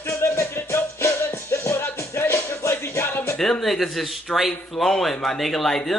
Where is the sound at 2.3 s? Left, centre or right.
Left.